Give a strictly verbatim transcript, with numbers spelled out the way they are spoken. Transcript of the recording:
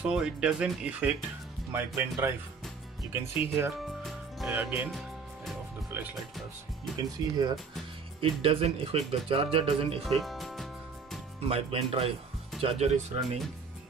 So it doesn't affect my pen drive. You can see here, uh, again I off the flashlight first. You can see here it doesn't affect, the charger doesn't affect my pen drive. Charger is running.